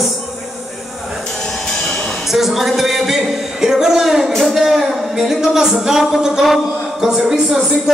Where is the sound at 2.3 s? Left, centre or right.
Centre.